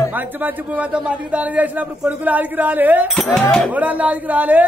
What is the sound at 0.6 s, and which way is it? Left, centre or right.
A man's voice, right.